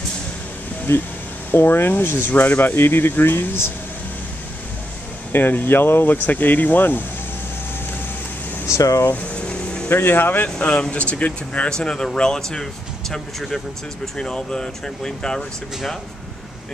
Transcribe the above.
The orange is right about 80 degrees. And yellow looks like 81. So there you have it. Just a good comparison of the relative temperature differences between all the trampoline fabrics that we have.